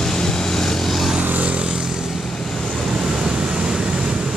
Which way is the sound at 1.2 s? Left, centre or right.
Right.